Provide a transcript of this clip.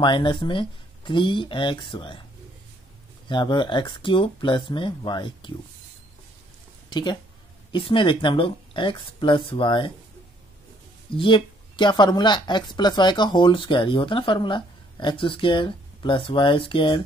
Minus में 3xy, यहाँ पर x cube plus में y cube, ठीक है। इसमें देखते हैं हम लोग x plus Y, ये क्या formula, x plus Y का होल स्क्वायर, ये होता है ना formula, x square plus y square।